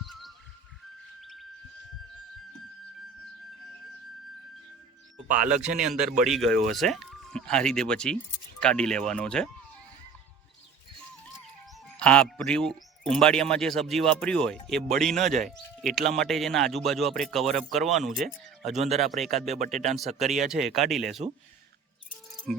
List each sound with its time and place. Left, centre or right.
0.1 s chirp: centre
1.2 s a sound: centre
5.1 s speech: centre
5.6 s speech: centre
11.9 s speech: centre
18.8 s speech: centre
19.0 s speech: centre
20.1 s speech: centre
20.5 s speech: centre
22.5 s music: centre